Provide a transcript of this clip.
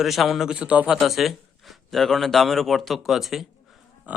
সামান্য কিছু তফাৎ আছে, যার কারণে দামেরও পার্থক্য আছে।